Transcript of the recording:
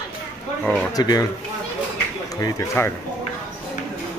哦，这边可以点菜的。